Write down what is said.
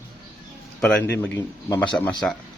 Para hindi maging mamasa-masa.